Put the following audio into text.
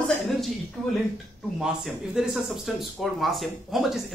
What is the energy equivalent to mass M? If there is a substance called mass M, how much is